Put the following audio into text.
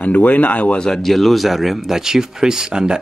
And when I was at Jerusalem, the chief priests and the